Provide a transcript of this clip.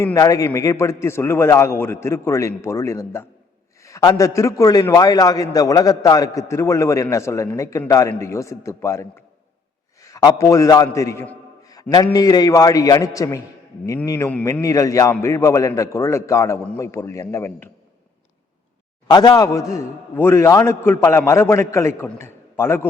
அழகை மிகைப்படுத்தி சொல்லுவதாக ஒரு திருக்குறளின் பொருள் இருந்தால், அந்த திருக்குறளின் வாயிலாக இந்த உலகத்தாருக்கு திருவள்ளுவர் என்ன சொல்ல நினைக்கின்றார் என்று யோசித்து பாருங்கள். அப்போதுதான் தெரியும், நன்னீரை வாழி அனிச்சமே நின்னினும் மென்னிரல் யாம் வீழ்பவள் என்ற குறளுக்கான உண்மை பொருள் என்னவென்று. அதாவது ஒரு ஆணுக்குள் பல மரபணுக்களை கொண்ட பல.